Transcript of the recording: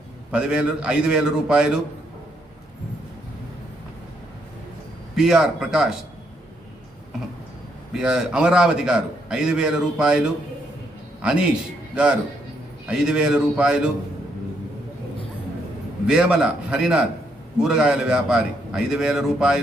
10,000 5,000 రూపాయలు. పిఆర్ ప్రకాష్ అమరావతి గారు 5,000 రూపాయలు. అనీష్ గారు 5,000 రూపాయలు. వేమల హరినాథ్ కూరగాయల వ్యాపారి 5,000 రూపాయలు.